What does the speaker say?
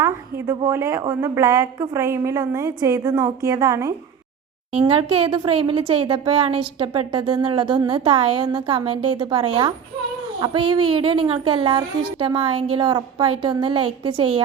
ഇതുപോലെ ഒന്ന് ബ്ലാക്ക് ഫ്രെയിമിലൊന്ന് ചെയ്ത് നോക്കിയതാണ്. നിങ്ങൾക്ക് ഏത് ഫ്രെയിമിൽ ചെയ്തപ്പോഴാണ് ഇഷ്ടപ്പെട്ടത് എന്നുള്ളതൊന്ന് താഴെ ഒന്ന് കമൻറ്റ് ചെയ്ത് പറയാം. അപ്പോൾ ഈ വീഡിയോ നിങ്ങൾക്ക് എല്ലാവർക്കും ഇഷ്ടമായെങ്കിൽ ഉറപ്പായിട്ടൊന്ന് ലൈക്ക് ചെയ്യുക.